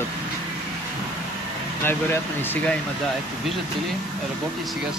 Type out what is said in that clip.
Най-вероятно и сега има, да, ето виждате ли, работи сега.